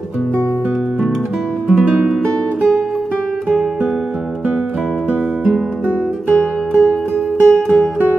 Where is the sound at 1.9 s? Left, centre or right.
Centre.